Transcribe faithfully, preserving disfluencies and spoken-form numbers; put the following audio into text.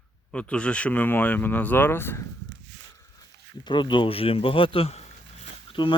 От уже що ми маємо на зараз. І продовжуємо. Багато хто мене.